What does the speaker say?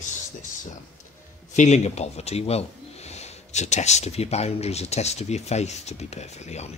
This feeling of poverty, well, it's a test of your boundaries, a test of your faith, to be perfectly honest.